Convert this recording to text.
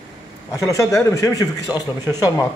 عشان لو شد عرق مش هيمشي في الكيس أصلا، مش هيشتغل معاك.